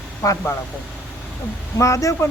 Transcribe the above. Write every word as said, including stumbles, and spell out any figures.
પાંચ બાળકો. મહાદેવ પણ.